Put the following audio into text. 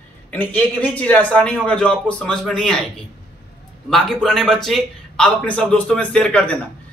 यानी एक भी चीज ऐसा नहीं होगा जो आपको समझ में नहीं आएगी। बाकी पुराने बच्चे आप अपने सब दोस्तों में शेयर कर देना।